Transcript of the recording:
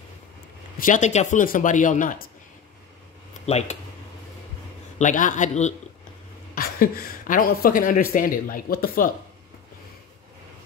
If y'all think y'all fooling somebody, y'all not. Like I don't fucking understand it. Like, what the fuck?